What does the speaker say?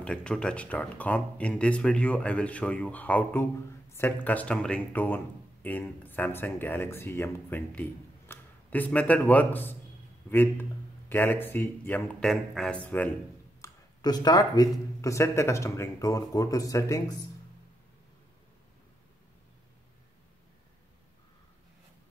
Tech2Touch.com. In this video, I will show you how to set custom ringtone in Samsung Galaxy M20. This method works with Galaxy M10 as well. To start with, to set the custom ringtone, go to Settings,